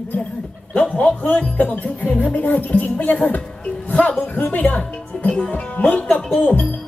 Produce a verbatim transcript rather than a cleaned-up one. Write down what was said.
เราขอคืน กระหม่อมฉันคืนให้ไม่ได้จริงๆไม่ยะค่ะ ถ้ามึงคืนไม่ได้ มึงกับกู